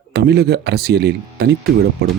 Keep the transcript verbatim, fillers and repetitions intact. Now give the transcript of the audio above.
தமிழக அரசியலில் தனித்து விடப்படும்.